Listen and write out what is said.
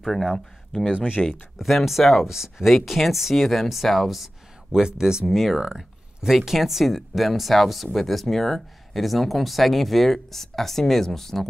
Pronoun do mesmo jeito. Themselves. They can't see themselves with this mirror. They can't see themselves with this mirror. Eles não conseguem ver a si mesmos, não.